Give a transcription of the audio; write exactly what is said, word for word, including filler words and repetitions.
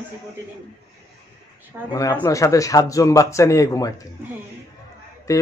প্রতিদিন। মানে আপনার সাথে সাতজন বাচ্চা নিয়ে ঘুমাইতেন? হ্যাঁ।